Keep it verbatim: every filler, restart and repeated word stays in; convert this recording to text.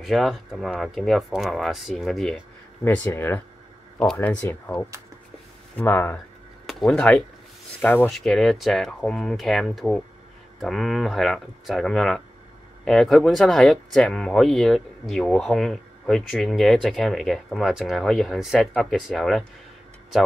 書啦。咁啊，見到有火牛啊線嗰啲嘢，咩線嚟嘅咧？哦，L A N 線，好。咁啊，本體 Skywatch 嘅呢一隻 Home Cam Two，咁係啦，就係咁樣啦。誒，佢本身係一隻唔可以遙控去轉嘅一隻 cam 嚟嘅，咁啊，淨係可以響 set up 嘅時候咧。就